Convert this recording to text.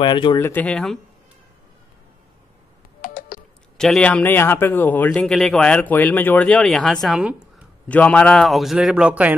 Wire जोड़ लेते हैं हम। चलिए हमने यहाँ पे होल्डिंग के लिए एक वायर कोयल में जोड़ दिया और यहाँ से हम जो हमारा ऑक्सिलरी ब्लॉक का।